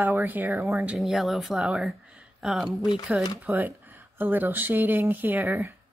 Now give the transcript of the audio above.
Flower here, orange and yellow flower. We could put a little shading here.